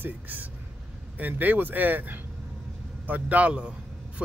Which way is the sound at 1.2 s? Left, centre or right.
Right.